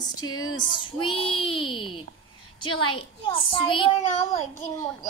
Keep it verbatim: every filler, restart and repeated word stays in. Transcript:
To sweet. Do you like เสียใจ sweet? ด้วยนะเหมือนกินหมด